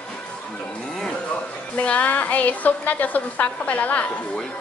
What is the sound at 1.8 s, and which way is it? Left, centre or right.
A woman's voice, left.